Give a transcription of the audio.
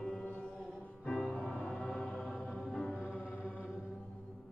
(no speech)